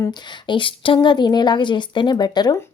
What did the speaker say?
ఇష్టంగా తినేలాగా చేస్తేనే బెటరు.